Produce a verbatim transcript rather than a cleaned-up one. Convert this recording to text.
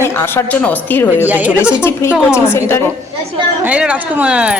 আসার জন্য অস্থির হয়ে ওঠে। চলে এসেছি ফ্রি কোচিং সেন্টারে। এই রাজকুমার।